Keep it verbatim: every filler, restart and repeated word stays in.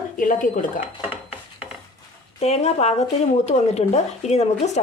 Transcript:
ഇളക്കി കൊടുക്കാം. തേങ്ങ പാകത്തിന് മൂത്ത് വന്നിട്ടുണ്ട്. ഇനി നമുക്ക് സ്റ്റൗ